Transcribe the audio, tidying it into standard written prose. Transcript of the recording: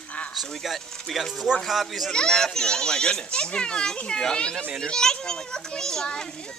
So we got four copies of the map here. Oh my goodness. We're gonna go looking Yeah, open up, Andrew.